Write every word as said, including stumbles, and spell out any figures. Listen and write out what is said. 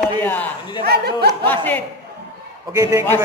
Ya. Ini dia Pak Abdul. Wasit. Oke, thank you.